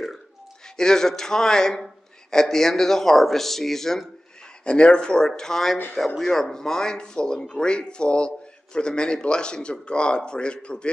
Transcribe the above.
It is a time at the end of the harvest season, and therefore a time that we are mindful and grateful for the many blessings of God, for his provision.